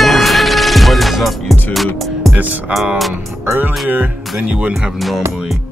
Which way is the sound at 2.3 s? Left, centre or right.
Right.